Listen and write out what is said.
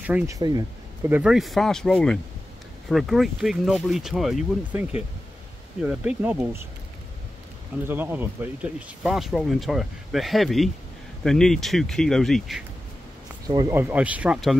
Strange feeling, but they're very fast rolling. For a great big knobbly tyre, you wouldn't think it. You know, they're big knobbles, and there's a lot of them, but it's fast rolling tyre. They're heavy, they're nearly 2 kilos each. So I've strapped a